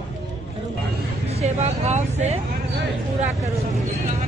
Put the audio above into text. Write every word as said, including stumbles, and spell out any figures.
सेवा भाव से पूरा करूँगी।